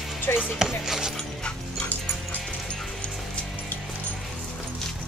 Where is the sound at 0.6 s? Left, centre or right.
Right.